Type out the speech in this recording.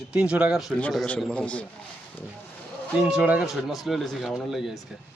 300 টাকার শোল মাছ আছে, 300 টাকার শোল মাছ আছে। 300 টাকার শোল মাছ লয়ে লেছি খাওয়ানোর লাগে আজকে।